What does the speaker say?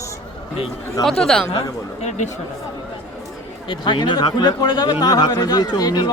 কত দাম? এটা 150 টাকা। এই ঢাকনা খুলে পড়ে যাবে, তা হবে না। দিয়েছো উনি।